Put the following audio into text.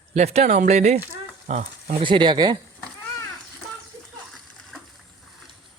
ലെഫ്റ്റാണോ complaint? ആ, നമുക്ക് ശരിയാക്കേ.